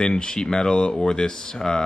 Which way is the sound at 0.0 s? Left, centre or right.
Centre.